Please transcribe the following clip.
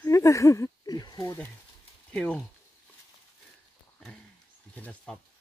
We hold the tail. You cannot stop.